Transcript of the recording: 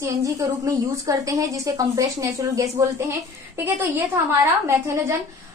CNG के रूप में यूज करते हैं, जिसे compressed natural gas बोलते हैं। ठीक है, तो ये था हमारा मेथेनोजन।